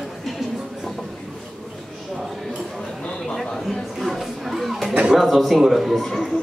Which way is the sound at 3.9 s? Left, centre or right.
Centre.